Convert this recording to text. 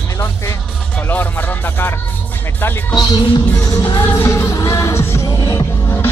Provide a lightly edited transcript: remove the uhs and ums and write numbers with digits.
2011, color marrón Dakar metálico.